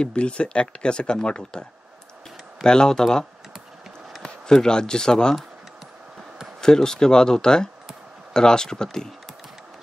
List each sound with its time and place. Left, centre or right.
0.0 s speech: left
6.6 s speech: centre